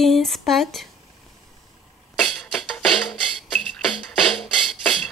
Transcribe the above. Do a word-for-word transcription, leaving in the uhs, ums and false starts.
Spot.